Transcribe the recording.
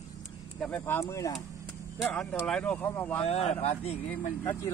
จะไปพามือนะ จะอันเท่าไรเนาะเขามาวาง เออ พลาสติกนี่มัน ถ้าจี